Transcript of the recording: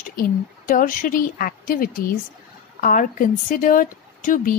In tertiary activities are considered to be